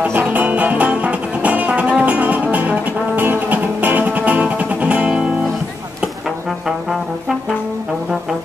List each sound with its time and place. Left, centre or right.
0.0 s music: right